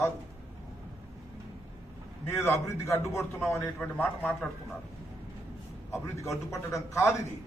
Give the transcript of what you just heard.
కాదు. మీరు అభివృద్ధికి అడ్డుపడుతున్నాం అనేటువంటి మాట మాట్లాడుతున్నారు. అభివృద్ధికి అడ్డుపట్టడం కాదు ఇది.